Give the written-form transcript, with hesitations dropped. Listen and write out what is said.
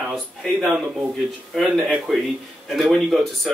House, pay down the mortgage, earn the equity, and then when you go to sell